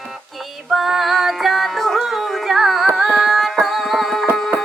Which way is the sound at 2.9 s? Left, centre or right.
Centre.